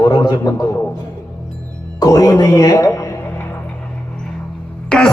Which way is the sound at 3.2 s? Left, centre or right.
Left.